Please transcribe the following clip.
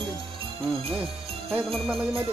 Ayo teman-teman, ayo mandi.